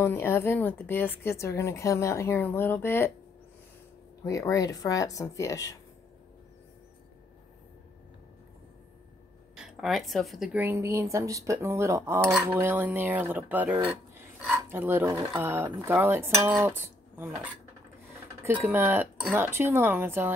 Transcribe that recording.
In the oven with the biscuits are going to come out here in a little bit. We get ready to fry up some fish. Alright, so for the green beans, I'm just putting a little olive oil in there, a little butter, a little garlic salt. I'm going to cook them up, not too long, that's all.